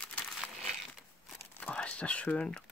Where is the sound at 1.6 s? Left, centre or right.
Left.